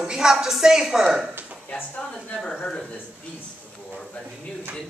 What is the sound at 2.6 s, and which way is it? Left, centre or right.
Speech, centre.